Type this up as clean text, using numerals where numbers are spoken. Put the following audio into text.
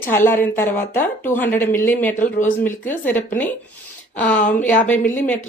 చల్లారిన తర్వాత 200 మిల్లీమీటర్ల రోజ్ మిల్క్ సిరప్ని 50 మిల్లీమీటర్.